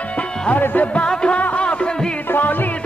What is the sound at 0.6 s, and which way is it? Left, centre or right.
Music, left.